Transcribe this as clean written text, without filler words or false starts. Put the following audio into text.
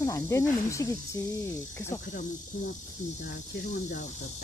안 되는 음식이지. 그래서 그러면 고맙습니다. 죄송합니다.